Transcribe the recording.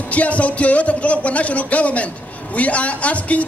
Kia sauti yoyote kutoka kwa national government. We are asking.